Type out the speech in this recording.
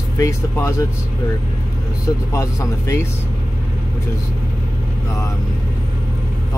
Face deposits, or soot deposits on the face, which is